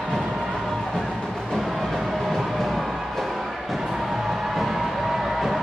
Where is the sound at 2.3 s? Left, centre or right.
Centre.